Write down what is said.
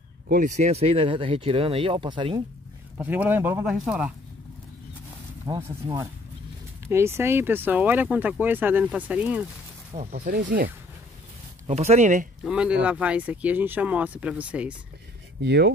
Com licença aí, né? Tá retirando aí, ó, o passarinho. O passarinho vai levar embora, vou mandar restaurar. Nossa senhora. É isso aí, pessoal. Olha quanta coisa tá dentro do passarinho. Ó, passarinhozinha. É um passarinho, né? Vamos ali lavar isso aqui, a gente já mostra pra vocês. E eu?